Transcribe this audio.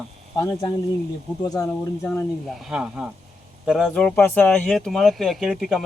पानं चांगली निघली, फुटवा चांगला, वरून चांगला निघाला. हां हां तर जवळपास हे तुम्हाला केळी पिकामध्ये.